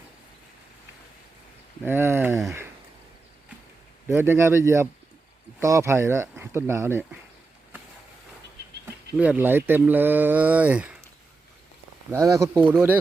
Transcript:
แน่ เดินยังไงไปเหยียบ ตอไผ่แล้วต้นหนาวเนี่ย เลือดไหลเต็มเลย แล้วคุณปู่ดูดิ